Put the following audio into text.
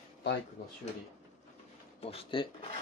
バイクの修理をして。